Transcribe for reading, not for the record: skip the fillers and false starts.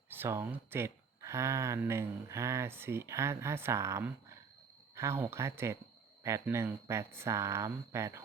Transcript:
27 51 54 5 53 56 57 81 83 8